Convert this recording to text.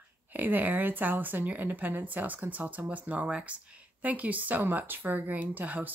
Hey there, it's Allison, your independent sales consultant with Norwex. Thank you so much for agreeing to host